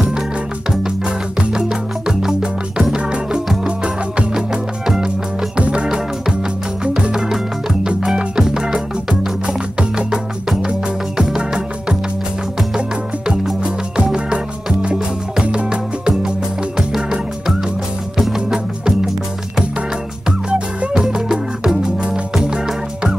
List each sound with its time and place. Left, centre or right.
1.0 s music: right
5.6 s music: right
8.4 s music: centre
13.9 s music: right
20.2 s music: right
20.9 s music: centre